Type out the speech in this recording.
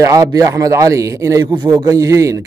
Caabi Axmed Cali inay ku foogan yihiin.